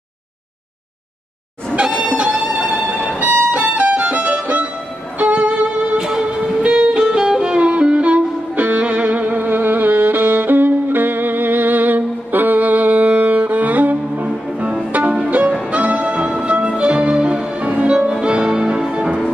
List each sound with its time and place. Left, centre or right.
1.8 s music: right
2.3 s music: centre
5.9 s music: centre; by 9.5 s right
9.5 s music: right
14.6 s music: right
15.7 s violin: right
16.4 s music: right